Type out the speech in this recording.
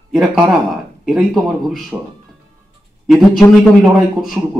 এরা কারা? এরাই তো আমার ভবিষ্যৎ। এদের জন্যই তো আমি লড়াই শুরু।